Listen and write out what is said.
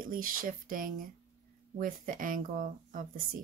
Shifting with the angle of the C.